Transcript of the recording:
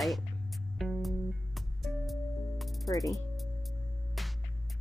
Pretty.